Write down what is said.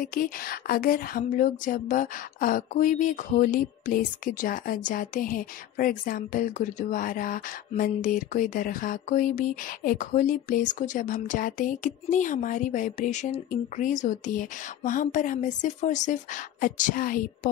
कि अगर हम लोग जब कोई भी एक होली प्लेस के जाते हैं, फॉर एग्ज़ाम्पल गुरुद्वारा, मंदिर, कोई दरगाह, कोई भी एक होली प्लेस को जब हम जाते हैं, कितनी हमारी वाइब्रेशन इंक्रीज़ होती है। वहाँ पर हमें सिर्फ़ और सिर्फ अच्छा ही।